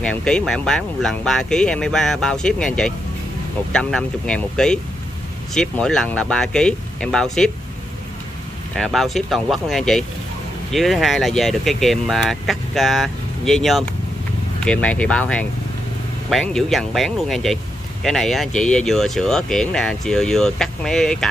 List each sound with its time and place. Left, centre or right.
0.0 s speech: centre
8.7 s speech: centre